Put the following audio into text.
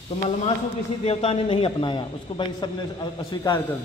तो मलमास को किसी देवता ने नहीं अपनाया, उसको भाई सबने अस्वीकार कर।